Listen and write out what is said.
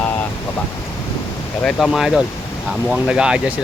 baba. Pero ito mga idol, mukhang nag-a-adjust sila.